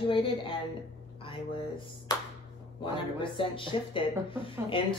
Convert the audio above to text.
Graduated and I was 100% shifted into.